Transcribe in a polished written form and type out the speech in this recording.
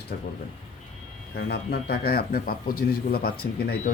চেষ্টা করবেন, কারণ আপনার টাকায় আপনি প্রাপ্য জিনিসগুলো পাচ্ছেন কিনা এটাও।